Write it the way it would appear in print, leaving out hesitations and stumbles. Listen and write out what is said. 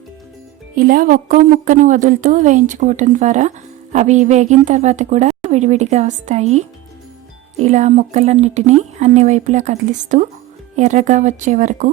ఇలా ఒక్కో ముక్కను వదులుతూ వేయించుకోవటం ద్వారా అవి వేగిన తర్వాత కూడా విడివిడిగా వస్తాయి. ఇలా ముక్కలన్నిటినీ అన్ని వైపులా కదిలిస్తూ ఎర్రగా వచ్చే వరకు.